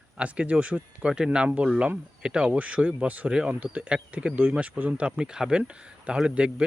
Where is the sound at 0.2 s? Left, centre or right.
Right.